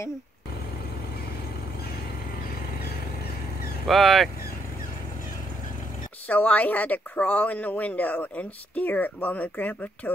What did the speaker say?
Bye. So I had to crawl in the window and steer it while my grandpa towed.